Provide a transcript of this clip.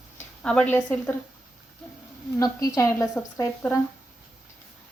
आवडले असेल तर नक्की चॅनलला सबस्क्राईब करा.